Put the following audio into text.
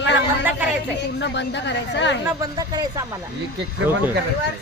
बंद करायचं. पूर्ण बंद करायचं आहे. पूर्ण बंद करायचं आम्हाला. ओके.